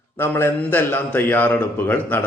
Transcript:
നമ്മൾ എന്തെല്ലാം തയ്യാറെടുപ്പുകൾ